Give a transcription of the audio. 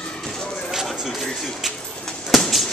1, 2, 3, 2.